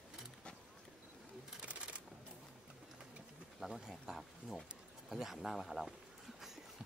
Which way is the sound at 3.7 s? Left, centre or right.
Centre.